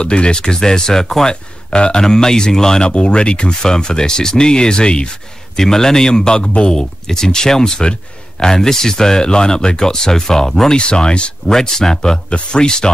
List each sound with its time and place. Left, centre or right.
0.0 s speech: left
1.3 s speech: left
10.8 s speech: left
11.4 s speech: centre